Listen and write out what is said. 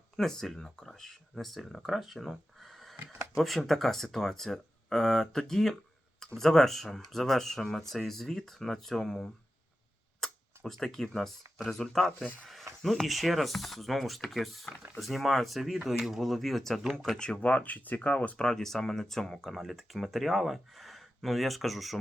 Не сильно краще. Не сильно краще. Ну, в общем, така ситуація. Тоді завершуємо цей звіт на цьому. Ось такі в нас результати. Ну і ще раз, знову ж таки, ось знімаю це відео, і в голові оця думка, чи цікаво справді саме на цьому каналі такі матеріали. Ну, я ж кажу, що.